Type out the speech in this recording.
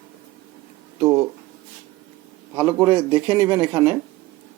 তো ভালো করে দেখে নেবেন এখানে।